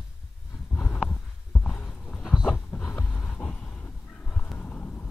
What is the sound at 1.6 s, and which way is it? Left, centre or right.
Clip-clop, centre.